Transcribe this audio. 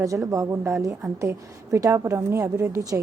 ప్రజలు బాగుండాలి అంతే. పిఠాపురంని అభివృద్ధి.